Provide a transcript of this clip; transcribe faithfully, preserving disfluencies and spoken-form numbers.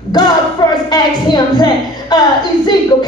God first asked him, uh, Ezekiel,